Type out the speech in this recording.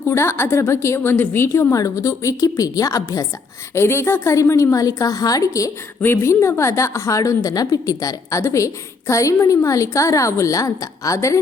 ಕೂಡ ಅದರ ಬಗ್ಗೆ ಒಂದು ವಿಡಿಯೋ ಮಾಡುವುದು ವಿಕಿಪೀಡಿಯಾ ಅಭ್ಯಾಸ. ಇದೀಗ ಕರಿಮಣಿ ಮಾಲೀಕ ಹಾಡಿಗೆ ವಿಭಿನ್ನವಾದ ಹಾಡೊಂದನ್ನು ಬಿಟ್ಟಿದ್ದಾರೆ. ಅದುವೇ ಕರಿಮಣಿ ಮಾಲೀಕ ರಾವುಲ್ಲ ಅಂತ. ಆದರೆ.